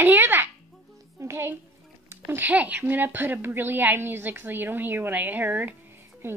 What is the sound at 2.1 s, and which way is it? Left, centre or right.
Music, right.